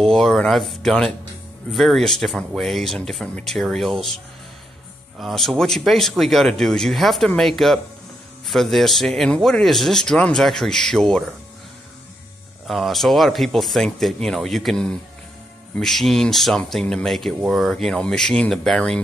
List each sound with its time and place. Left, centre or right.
0.0 s speech: centre
5.2 s speech: centre
12.6 s speech: centre